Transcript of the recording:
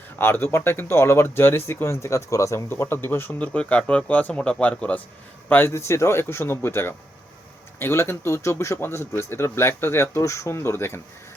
আর দুপাট্টা কিন্তু all over জারি sequence দিয়ে কাজ করা আছে এবং দুপাট্টা দুপাশে সুন্দর করে কাটওয়ার্ক করা আছে, মোটা পার করা আছে। প্রাইস দিচ্ছি এটাও 2190 টাকা। এগুলো কিন্তু 2450 ড্রেস। এটার ব্ল্যাকটা যে এত সুন্দর দেখেন।